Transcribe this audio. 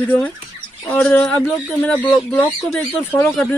Video में। और आप लोग मेरा ब्लॉग को भी एक बार फॉलो कर।